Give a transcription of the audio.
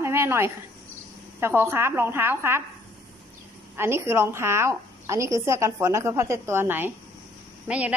ให้แม่หน่อยค่ะ ชาโคครับรองเท้าครับ อันนี้คือรองเท้า อันนี้คือเสื้อกันฝนนะคือผ้าเช็ดตัวไหน แม่อยากได้